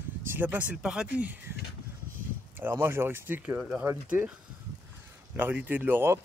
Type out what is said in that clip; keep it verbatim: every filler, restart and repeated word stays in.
Si là-bas c'est le paradis. Alors moi je leur explique la réalité, la réalité de l'Europe.